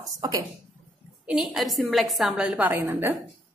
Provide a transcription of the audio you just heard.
Okay, ഇനി ഒരു simple example അതിൽ പറയുന്നുണ്ട്.